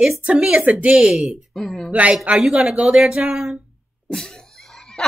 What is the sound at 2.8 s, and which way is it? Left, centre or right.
Speech, centre.